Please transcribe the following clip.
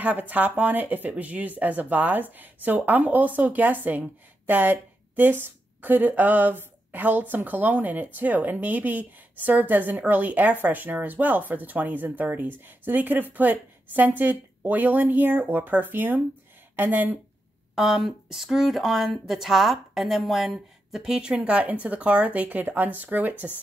Have a top on it if it was used as a vase. So I'm also guessing that this could have held some cologne in it too, and maybe served as an early air freshener as well for the 20s and 30s. So they could have put scented oil in here or perfume and then screwed on the top. And then when the patron got into the car, they could unscrew it to